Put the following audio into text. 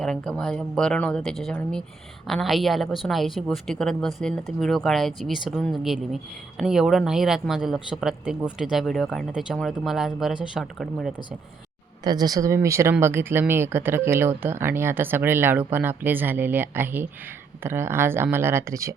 कारण का माझ्या बरं नव्हतं त्याच्याच्यामुळे मी आणि आई आल्यापासून आईची गोष्टी करत बसले ना, तर व्हिडिओ काढायची विसरून गेली मी. आणि एवढं नाही राहत माझं लक्ष प्रत्येक गोष्टीचा व्हिडिओ काढणं, त्याच्यामुळे तुम्हाला आज बरंचसं शॉर्टकट मिळत असेल. तर जसं तुम्ही मिश्रण बघितलं, मी एकत्र केलं होतं आणि आता सगळे लाडू पण आपले झालेले आहे. तर आज आम्हाला रात्रीची.